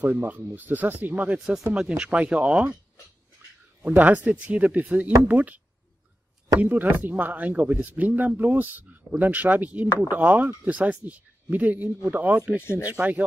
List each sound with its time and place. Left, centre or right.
0.0 s speech: centre
3.8 s speech: centre
6.6 s speech: right
12.5 s speech: left